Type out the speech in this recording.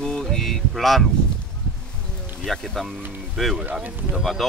I planów, jakie tam były, a więc budowa